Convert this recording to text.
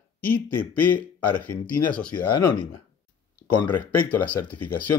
ITP Argentina Sociedad Anónima. Con respecto a la certificación